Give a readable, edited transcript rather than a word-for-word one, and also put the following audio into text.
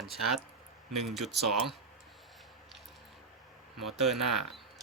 ชาร์จ 1.2 มอเตอร์หน้า